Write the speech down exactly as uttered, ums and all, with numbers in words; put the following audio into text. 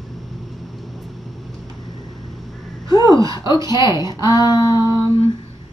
Whew, okay. Um...